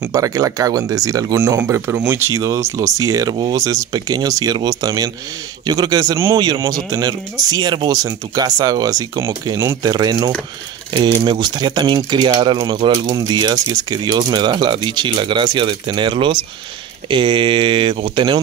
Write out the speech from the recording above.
¿Para qué la cago en decir algún nombre? Pero muy chidos los ciervos, esos pequeños ciervos también. Yo creo que debe ser muy hermoso tener ciervos en tu casa o así como que en un terreno. Me gustaría también criar a lo mejor algún día, si es que Dios me da la dicha y la gracia de tenerlos. O tener un